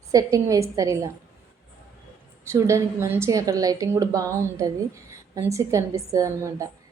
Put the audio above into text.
Setting వేస్తారు ఇలా. చూడడానికి మంచిగా అక్కడ లైటింగ్ కూడా బాగుంటుంది, మంచిగా కనిపిస్తుంది అనమాట.